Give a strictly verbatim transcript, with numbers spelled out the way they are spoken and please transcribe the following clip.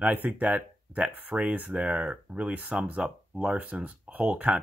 And I think that that phrase there really sums up Larson's whole